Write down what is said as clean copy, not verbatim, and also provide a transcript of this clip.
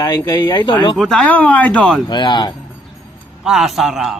Kain kay Idol, oh. Kain po tayo mga idol. Ayan. Kasarap.